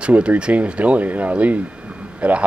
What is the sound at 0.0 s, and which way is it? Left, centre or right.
Speech, right.